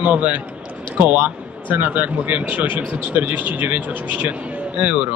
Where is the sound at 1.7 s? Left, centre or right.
Right.